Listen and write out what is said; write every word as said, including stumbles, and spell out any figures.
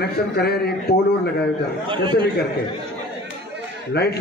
Connection करे, एक पोल और लगाए उधर कैसे भी करके लाइट।